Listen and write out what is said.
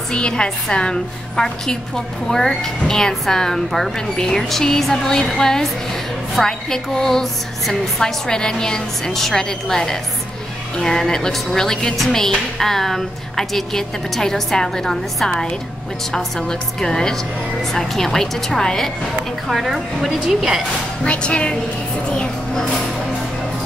See, it has some barbecue pulled pork and some bourbon beer cheese, I believe it was, fried pickles, some sliced red onions, and shredded lettuce. And it looks really good to me. I did get the potato salad on the side, which also looks good. So I can't wait to try it. And Carter, what did you get? White cheddar quesadilla.